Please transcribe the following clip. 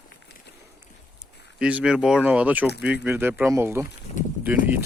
İzmir Bornova'da çok büyük bir deprem oldu. Dün.